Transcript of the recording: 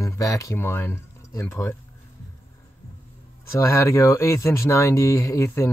Vacuum line input. So I had to go 1/8 inch 90, 1/8 inch